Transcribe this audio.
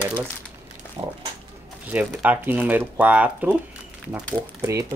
Ó, aqui número 4, na cor preta.